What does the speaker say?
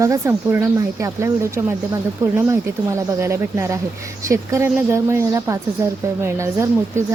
बघा, संपूर्ण माहिती आपल्या व्हिडिओच्या माध्यमातून पूर्ण माहिती तुम्हाला बघायला भेटणार आहे. शेतकऱ्यांना दर महिन्याला 5,000 रुपये मिळणार. जर मृत्यू